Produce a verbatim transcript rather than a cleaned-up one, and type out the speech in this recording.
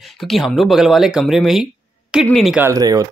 क्योंकि हम लोग बगल वाले कमरे में ही किडनी निकाल रहे होते।